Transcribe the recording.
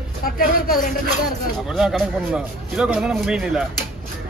கரெக்டாக இருக்காது, 2 2 தான் இருக்காது. அப்படிதான் கணக்கு பண்ணணும். கிலோ கணக்கு தான் நமக்கு மெயின் இல்லை.